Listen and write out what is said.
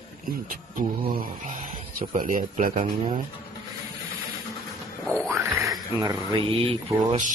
Ini jebol. Coba lihat belakangnya. Ngeri, bos.